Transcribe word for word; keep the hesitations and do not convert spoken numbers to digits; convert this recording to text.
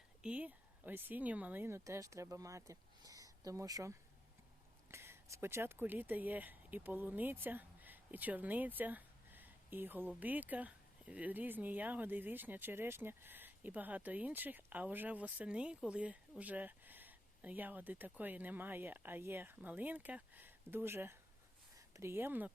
І осінню малину теж треба мати, тому що спочатку літа є і полуниця, і чорниця, і голубика, різні ягоди, вишня, черешня і багато інших. А вже восени, коли вже ягоди такої немає, а є малинка, дуже приємно.